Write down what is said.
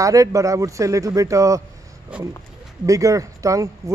Added, but I would say a little bit bigger tongue.